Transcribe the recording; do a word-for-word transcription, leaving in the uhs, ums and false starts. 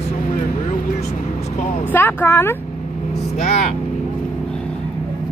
Somewhere real loose when you was calling. Stop, Connor. Stop.